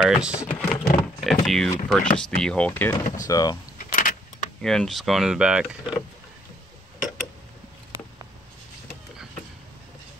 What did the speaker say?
If you purchase the whole kit. So again, just going to the back.